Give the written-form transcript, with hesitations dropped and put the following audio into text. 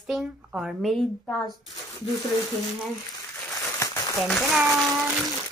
Thing और मेरी पास दूसरी थिंग है। टेन।